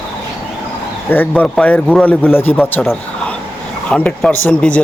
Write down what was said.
একবার পায়ের গোড়ালিগুলা কি বাচ্চাটার 100% বীজের।